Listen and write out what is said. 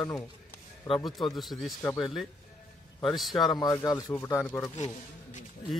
ప్రభుత్వ దృష్టి తీసుకువెళ్ళి పరిష్కార మార్గాలు చూపటానికి కొరకు ఈ.